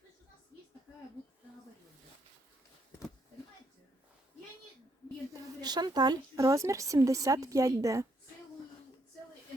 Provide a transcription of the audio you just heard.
То есть у нас есть такая вот договоренность. Понимаете? И они клиенты говорят, Шанталь, розмір 75D. Целый.